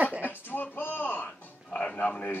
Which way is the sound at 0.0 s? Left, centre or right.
Right.